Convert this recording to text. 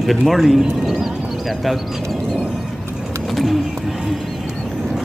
Good morning. Shout out.